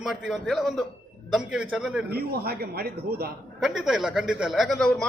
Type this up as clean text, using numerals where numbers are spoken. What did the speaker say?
ಮಾಡ್ತೀವಿ ಅಂತ ಹೇಳಿ ಒಂದು ಧಮಕಿ ವಿಚಾರದಲ್ಲಿ ಹೇಳಿದ್ರು. ನೀವು ಹಾಗೆ ಮಾಡಿದ್ದು ಹೌದಾ? ಖಂಡಿತ ಇಲ್ಲ, ಖಂಡಿತ ಇಲ್ಲ. ಯಾಕಂದ್ರೆ ಅವ್ರು.